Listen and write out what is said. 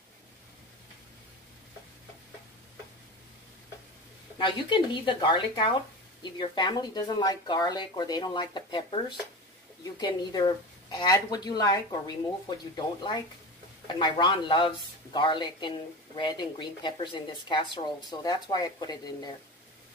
Now you can leave the garlic out. If your family doesn't like garlic or they don't like the peppers, you can either add what you like or remove what you don't like. But my Ron loves garlic and red and green peppers in this casserole, so that's why I put it in there.